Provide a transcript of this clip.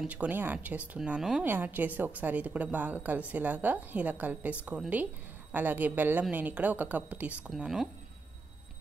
దంచుకొని యాడ్ చేస్తున్నాను. యాడ్ చేసి ఒకసారి ఇది కూడా బాగా కలిసేలాగా ఇలా కలిపేసుకోండి. అలాగే బెల్లం నేను ఇక్కడ ఒక కప్పు తీసుకున్నాను.